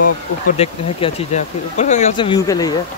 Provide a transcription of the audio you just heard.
ऊपर देखते हैं क्या चीज़ है। फिर ऊपर से व्यू के लिए है।